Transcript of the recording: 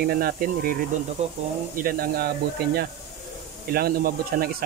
Tingnan natin, ireredondo ko kung ilan ang aabutin niya. Kailangan umabot siya ng isang